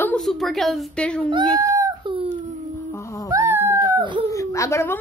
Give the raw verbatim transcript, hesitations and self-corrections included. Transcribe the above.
Vamos supor que elas estejam em... Oh, vamos brincar com elas. Agora vamos.